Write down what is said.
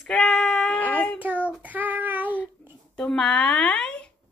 Subscribe to my.